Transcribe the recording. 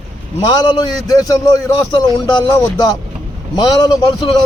మాలలు ఈ దేశంలో, ఈ రాష్ట్రంలో ఉండాలా వద్దా? మాలలు మనుషులు కాదు.